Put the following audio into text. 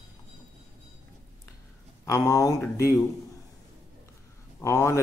Amount due on.